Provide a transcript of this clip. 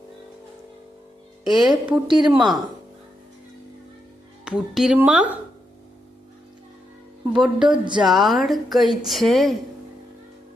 এ পুটির মা, পুটির মা, বড্ড জাড় কইছে।